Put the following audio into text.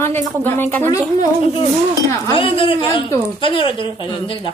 Din ako gamay ka na. Kulot mo ang buhok na. Ano diri ka? Kanira diri ka diri.